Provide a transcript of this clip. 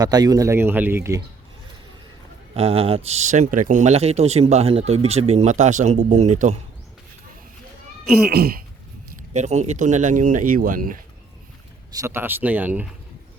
Nakatayo na lang yung haligi. At siyempre, kung malaki itong simbahan na to, ibig sabihin mataas ang bubong nito. Pero kung ito na lang yung naiwan sa taas na yan,